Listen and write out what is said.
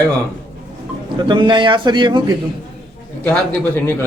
આવ્યા આમ. તો તમને અહીંયા આશ્ચર્ય શું કીધું? કે 7 દી પછી નીકળે.